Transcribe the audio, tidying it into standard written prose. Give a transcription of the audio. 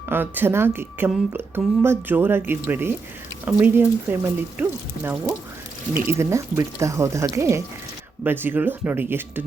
ಚೆನ್ನಾಗಿ ಕೆಂಪು, ತುಂಬ ಜೋರಾಗಿ ಇಡಬೇಡಿ, ಮೀಡಿಯಮ್ ಫ್ಲೇಮಲ್ಲಿಟ್ಟು ನಾವು ಇದನ್ನು ಬಿಡ್ತಾ ಹೋದ ಹಾಗೆ ಬಜ್ಜಿಗಳು ನೋಡಿ ಎಷ್ಟು.